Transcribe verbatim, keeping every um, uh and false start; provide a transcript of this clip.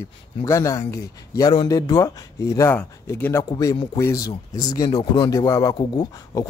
Muganda wange yalondeddwa era egenda kuba emu ku ezo ezigenda okulondebwa abakugu.